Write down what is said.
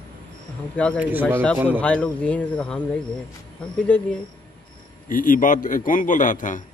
हम क्या करेंगे भाई, सब भाई लोग दिए तो हम नहीं दिए, हम भी दे दिए। ये बात कौन बोल रहा था?